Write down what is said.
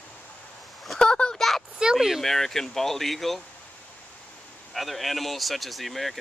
Oh, that's silly. The American bald eagle. Other animals such as the American